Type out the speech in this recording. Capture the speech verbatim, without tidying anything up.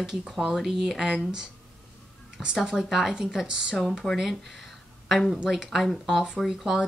Equality and stuff like that. I think that's so important. I'm like, I'm all for equality.